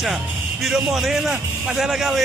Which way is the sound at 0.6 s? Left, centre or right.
Centre.